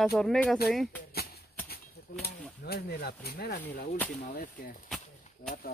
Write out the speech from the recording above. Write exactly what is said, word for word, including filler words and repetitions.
Las hormigas ahí. No es ni la primera ni la última vez que, que va a